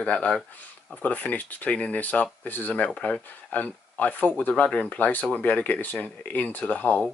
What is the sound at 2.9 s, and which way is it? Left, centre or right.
Speech, centre.